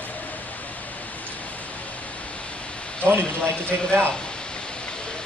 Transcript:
Tony, would you like to take a vow?